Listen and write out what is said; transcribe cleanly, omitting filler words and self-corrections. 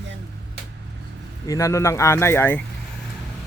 Inano ng anay ay.